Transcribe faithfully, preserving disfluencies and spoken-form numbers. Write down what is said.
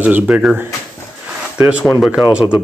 Is bigger. This one, because of the